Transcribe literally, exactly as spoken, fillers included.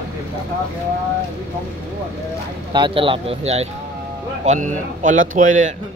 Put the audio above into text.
ตาจะหลับเหรอใหญ่ อ่อนอ่อนละทวยเลย